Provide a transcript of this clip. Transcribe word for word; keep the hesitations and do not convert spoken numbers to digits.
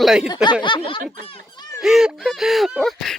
Lighter.